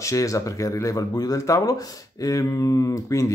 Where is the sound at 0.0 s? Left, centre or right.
Left.